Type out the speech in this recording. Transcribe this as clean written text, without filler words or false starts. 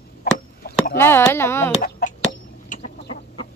Nó ơi là.